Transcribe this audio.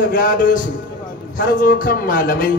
Gado su har zo kan malamai.